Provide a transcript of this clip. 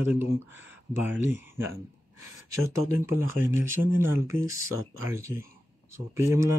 Natin itong barley. Yan. Shoutout din pala kay Nelson Inalvis at RJ. So PM lang.